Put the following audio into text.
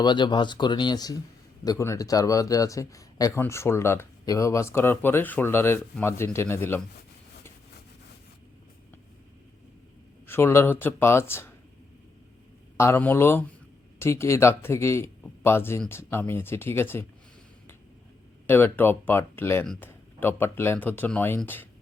বাজে ভাঁজ করে নিয়েছি, দেখুন এটা 4 বাজে আছে। এখন শোল্ডার এভাবে ভাঁজ করার পরে শোল্ডারের মার্জিন টেনে দিলাম। শোল্ডার হচ্ছে 5, আরমোলও ঠিক এই দাগ থেকেই 5 ইঞ্চ নামিয়েছি, ঠিক আছে। এবার top part length, top part length হচ্ছে 9 ইঞ্চ।